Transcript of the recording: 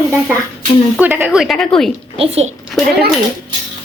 কই টাকা, কই টাকা, কই? কই টাকা, কই?